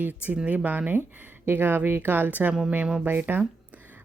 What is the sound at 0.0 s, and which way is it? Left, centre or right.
Speech, right.